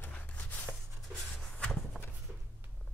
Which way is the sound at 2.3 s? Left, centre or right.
Centre.